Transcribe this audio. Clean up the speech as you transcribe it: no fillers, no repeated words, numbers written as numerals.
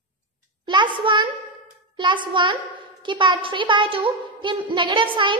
plus 1 plus 1 की power 3/2, फिर negative sign.